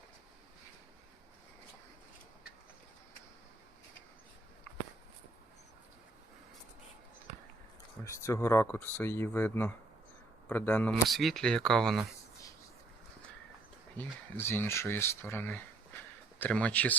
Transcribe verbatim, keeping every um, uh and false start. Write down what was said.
Ось з цього ракурсу її видно при денному світлі, яка вона. І з іншої сторони. Тримачі.